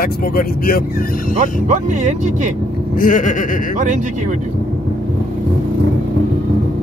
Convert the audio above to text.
Black smoke on his beer. Got me NGK. Got NGK with you.